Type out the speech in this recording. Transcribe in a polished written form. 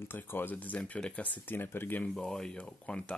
Altre cose, ad esempio le cassettine per Game Boy o quant'altro.